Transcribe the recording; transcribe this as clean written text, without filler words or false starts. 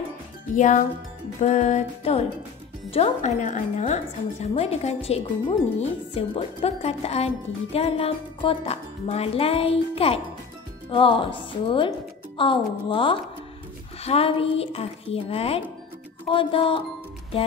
Yang betul. Jom anak-anak sama-sama dengan Cikgu Muni sebut perkataan di dalam kotak. Malaikat, Rasul, Allah, hari akhirat, qada.